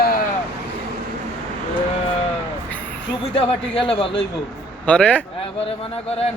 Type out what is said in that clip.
সুবিধা ফাটি গেলে ভালো হইব। হরে। এবারে মনে করেন।